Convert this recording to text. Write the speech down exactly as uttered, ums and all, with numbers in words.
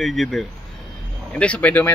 Gitu. Ini speedometer.